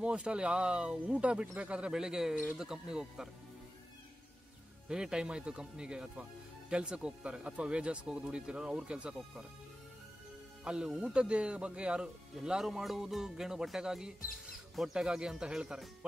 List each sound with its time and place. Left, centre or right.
0.0 s speech: centre
4.8 s speech: centre
10.6 s speech: centre
12.4 s speech: centre